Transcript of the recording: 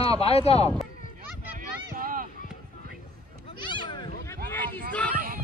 Weiter!